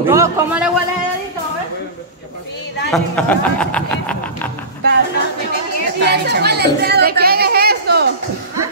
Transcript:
¿Cómo le huele ese dedito? A ver. Sí, dale. ¿De quién es esto?